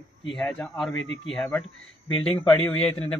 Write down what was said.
की है या आयुर्वेदिक की है, बट बिल्डिंग पड़ी हुई है इतने दिन।